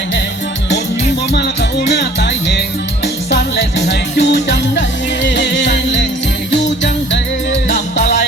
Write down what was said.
แห้ง ฝนบ่มาละข้าวนาตายแห้ง ซานแล้งสิให้อยู่จั่งใด ซานแล้งสิให้อยู่จั่งใด น้ำตาไหล